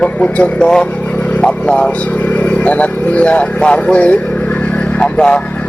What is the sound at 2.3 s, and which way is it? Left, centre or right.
Speech, left.